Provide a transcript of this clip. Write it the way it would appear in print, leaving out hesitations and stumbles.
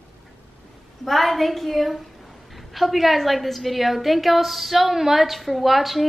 Bye, thank you. Hope you guys like this video. Thank y'all so much for watching.